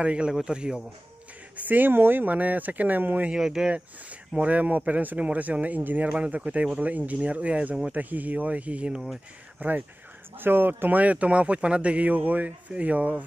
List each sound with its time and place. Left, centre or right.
0.0 s speech: right
1.6 s a man's voice: right
3.3 s speech: centre
4.4 s a man's voice: right
6.0 s a man's voice: right
10.3 s a man's voice: right